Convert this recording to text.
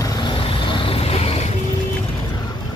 (no speech)